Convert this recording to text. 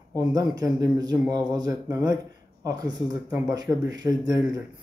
Ondan kendimizi muhafaza etmemek akılsızlıktan başka bir şey değildir.